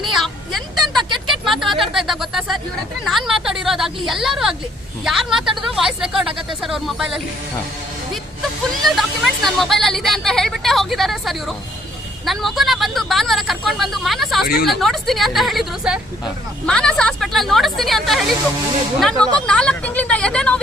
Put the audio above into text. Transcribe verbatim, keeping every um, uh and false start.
ಎಂತೆಂತ ಕೆಟ್ಟ ಕೆಟ್ಟ ಮಾತು ಮಾತಾಡ್ತಾ ಇದ್ದ ಗೊತ್ತಾ ಸರ್? ಇವ್ರ ಹತ್ರ ನಾನ್ ಮಾತಾಡಿರೋದಾಗ್ಲಿ, ಎಲ್ಲರೂ ಆಗ್ಲಿ, ಯಾರ್ ಮಾತಾಡಿದ್ರು ವಾಯ್ಸ್ ರೆಕಾರ್ಡ್ ಆಗುತ್ತೆ ಸರ್ ಅವ್ರ ಮೊಬೈಲ್ ಅಲ್ಲಿ. With full documents ನನ್ನ ಮೊಬೈಲ್ ಅಲ್ಲಿ ಇದೆ ಅಂತ ಹೇಳ್ಬಿಟ್ಟೆ ಹೋಗಿದ್ದಾರೆ ಸರ್ ಇವರು. ನನ್ ಮಗುನ ಬಂದು ಭಾನುವಾರ ಕರ್ಕೊಂಡ್ ಬಂದು ಮಾನಸ ಹಾಸ್ಪಿಟಲ್ ನೋಡಿಸ್ತೀನಿ ಅಂತ ಹೇಳಿದ್ರು ಸರ್. ಮಾನಸ ಹಾಸ್ಪಿಟಲ್ ನೋಡಿಸ್ತೀನಿ ಅಂತ ಹೇಳಿದ್ರು. ನನ್ ಮಗುಗ್ ನಾಲ್ಕು ತಿಂಗಳಿಂದ ಎದೆ ನೋವು.